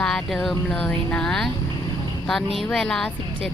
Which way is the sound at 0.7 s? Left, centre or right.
Centre.